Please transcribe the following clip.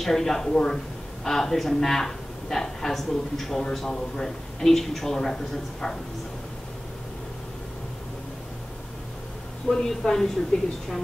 Charity.org, there's a map that has little controllers all over it, and each controller represents a part of the facility. So what do you find is your biggest challenge?